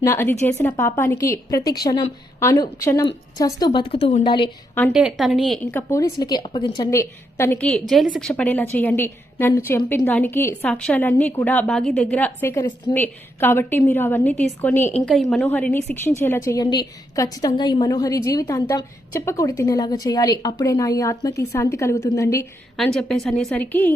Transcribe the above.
అది చేసిన పాపానికి ప్రతి క్షణం అనుక్షణం చస్తూ బతుకుతూ ఉండాలి. అంటే తనని ఇంకా పోలీసులకి అప్పగించండి, తనకి జైలు శిక్ష పడేలా చేయండి. నన్ను చంపిన దానికి సాక్ష్యాలన్నీ కూడా బాగి దగ్గర సేకరిస్తుంది కాబట్టి మీరు అవన్నీ తీసుకొని ఇంకా ఈ మనోహరిని శిక్షించేలా చేయండి. ఖచ్చితంగా ఈ మనోహరి జీవితాంతం చెప్పకూడదు తినేలాగా చేయాలి. అప్పుడే నా ఈ ఆత్మకి శాంతి కలుగుతుందండి అని చెప్పేసి అనేసరికి.